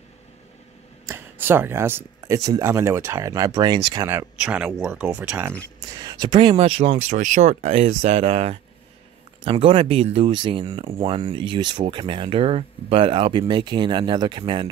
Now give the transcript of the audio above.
Sorry guys, I'm a little tired. My brain's kind of trying to work overtime. So pretty much, long story short, is that I'm going to be losing one useful commander, but I'll be making another commander.